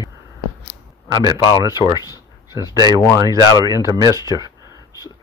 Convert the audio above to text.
I've been following this horse since day one. He's out of Into Mischief.